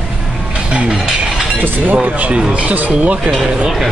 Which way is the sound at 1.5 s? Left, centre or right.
Right.